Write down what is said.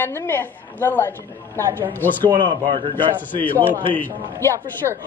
And the myth, the legend, Matt Jones. What's going on, Parker? Nice to see you, Little P. Yeah, for sure.